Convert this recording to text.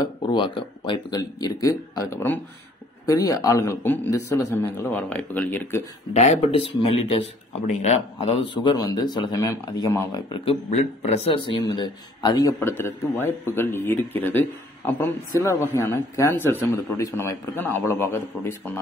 உருவாக்க வாய்ப்புகள் இருக்குது. அதுக்கப்புறம் பெரிய ஆளுங்களுக்கும் இந்த சில சமயங்களில் வர வாய்ப்புகள் இருக்குது. டயபெட்டிஸ் மெல்லிட்டஸ் அப்படிங்கிற, அதாவது சுகர் வந்து சில சமயம் அதிகமாக வாய்ப்பு இருக்குது. பிளட் ப்ரெஷர்ஸையும் இது அதிகப்படுத்துறதுக்கு வாய்ப்புகள் இருக்கிறது. அப்புறம் சில வகையான கேன்சர்ஸும் இது ப்ரொடியூஸ் பண்ண வாய்ப்பு இருக்குது. ஆனால் அவ்வளவாக இது ப்ரொடியூஸ் பண்ண.